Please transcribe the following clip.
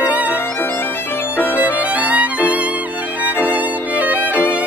(no speech)